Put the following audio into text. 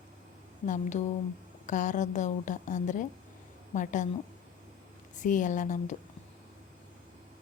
ನಮ್ಮದು ಖಾರದ ಊಟ ಅಂದರೆ ಮಟನ್ನು, ಸಿಹಿ ಅಲ್ಲ ನಮ್ಮದು.